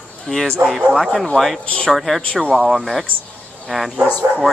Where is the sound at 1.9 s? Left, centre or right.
Centre.